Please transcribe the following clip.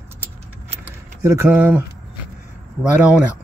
It'll come right on out.